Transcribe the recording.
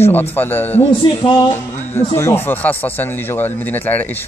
أطفال موسيقى الضيوف خاصة اللي جاوا لمدينة العرائش.